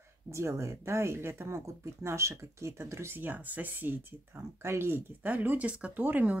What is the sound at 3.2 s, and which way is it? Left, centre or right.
Speech, right.